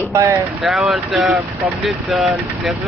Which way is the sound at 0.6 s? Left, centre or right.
Centre.